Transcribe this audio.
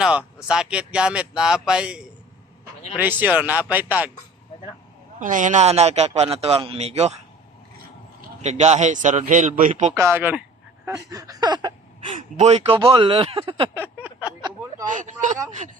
No, sakit gamit, naapay presyo, naapay tag. Ano yun na nakakuha na to ang amigo. Kagahi sa Rodel Boy Puka. Boy Kobol. Boy Kubol, to ako kumlakaw.